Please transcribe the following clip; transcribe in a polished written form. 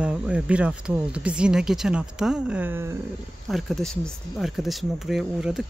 Bir hafta oldu. Biz yine geçen hafta arkadaşımla buraya uğradık.